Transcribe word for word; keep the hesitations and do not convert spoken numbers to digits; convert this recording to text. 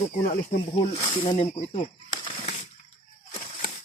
Ko naalis ng buhol, tinanim ko ito.